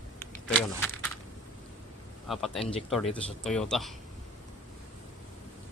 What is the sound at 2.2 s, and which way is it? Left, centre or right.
A man's voice, centre.